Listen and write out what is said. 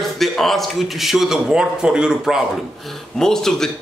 They ask you to show the work for your problem. Most of the